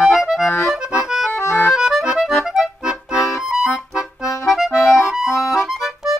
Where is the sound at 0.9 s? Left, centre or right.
Centre.